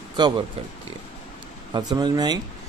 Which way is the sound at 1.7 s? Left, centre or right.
Centre.